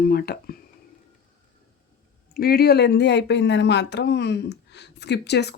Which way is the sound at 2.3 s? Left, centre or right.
Left.